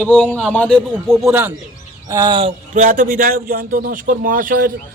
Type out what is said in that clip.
এবং আমাদের উপপ্রধান প্রয়াত বিধায়ক জয়ন্ত নস্কর মহাশয়ের।